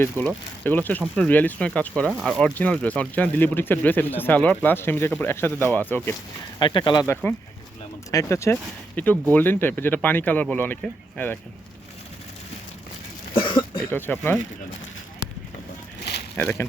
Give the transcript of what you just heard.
ড্রেসগুলো এগুলো হচ্ছে সম্পূর্ণ রিয়েল স্টোনের কাজ করা আর original dress, original Delhi বুটিক্সের ড্রেস। এটা হচ্ছে সালোয়ার প্লাস সেমিজের কাপড় একসাথে দেওয়া আছে। ওকে, একটা কালার দেখো, একটা হচ্ছে একটু গোল্ডেন টাইপের, যেটা পানি কালার বলে অনেকে। হ্যাঁ দেখেন, এটা হচ্ছে আপনার, হ্যাঁ দেখেন।